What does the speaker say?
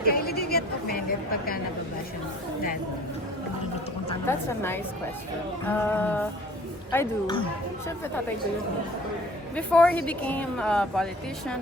Kylie, do you get offended pagka nababash yung dad? That's a nice question. I do. Siyempre, tatay ko yun eh. Before he became a politician,